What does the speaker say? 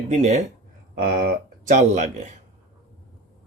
একদিনে চাল লাগে।